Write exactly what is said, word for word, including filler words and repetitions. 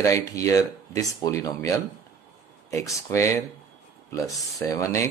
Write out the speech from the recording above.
Write here this polynomial x square plus seven x.